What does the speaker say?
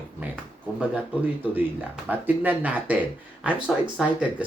Kumbaga, tuloy-tuloy lang. But tignan natin. I'm so excited kasi.